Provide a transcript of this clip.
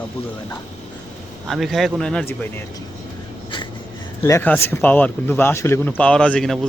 বোঝা যায় না। আমি খাই কোনো এনার্জি পাইনি আর কি। লেখা আছে পাওয়ার, কিন্তু আসলে কোনো পাওয়ার আছে কিনা।